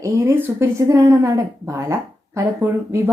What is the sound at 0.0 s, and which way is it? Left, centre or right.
A woman's voice, right.